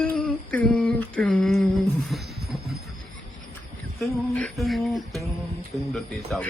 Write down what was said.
ตึงตึง ตึงตึงตึงตึงดนตรีเก่า